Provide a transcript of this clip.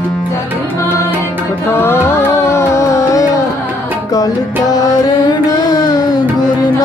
जग माहे पठाया। कल तारण गुरु।